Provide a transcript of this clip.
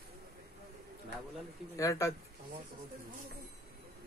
मैं बोला लकी भाई। Air touch.